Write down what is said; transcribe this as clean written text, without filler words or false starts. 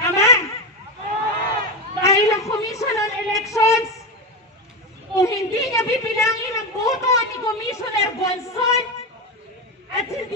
Tama? Dahil ang Commission on Elections, kung hindi niya bibilangin ang boto ni Commissioner Guanzon at hindi